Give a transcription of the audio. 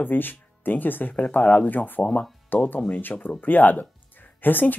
Vez, tem que ser preparado de uma forma totalmente apropriada. Recentemente,